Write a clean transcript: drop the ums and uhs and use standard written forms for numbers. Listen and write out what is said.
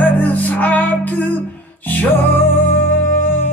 It's hard to show.